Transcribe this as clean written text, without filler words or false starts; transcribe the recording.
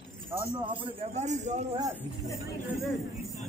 चालो, आपणे व्यापारी जाणो है।